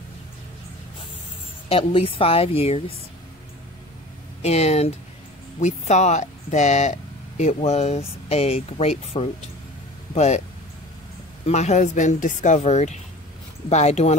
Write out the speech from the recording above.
At least 5 years. And we thought that it was a grapefruit, but my husband discovered by doing